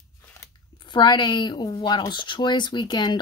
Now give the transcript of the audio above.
Friday, Waddle's Choice Weekend.